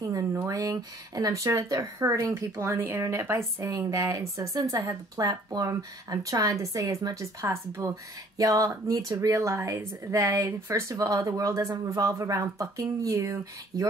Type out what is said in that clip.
annoying, and I'm sure that they're hurting people on the internet by saying that. And so since I have the platform, I'm trying to say as much as possible. Y'all need to realize that, first of all, the world doesn't revolve around fucking you. Your